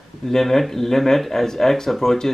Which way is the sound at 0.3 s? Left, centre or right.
Centre.